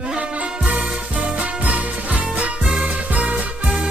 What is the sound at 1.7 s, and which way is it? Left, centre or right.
Music, right.